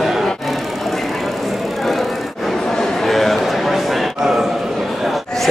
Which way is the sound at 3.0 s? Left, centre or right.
Centre.